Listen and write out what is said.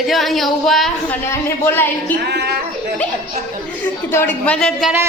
જો અહીંયા ઊભા અને આને બોલાવી કે થોડીક મદદ કરાવે.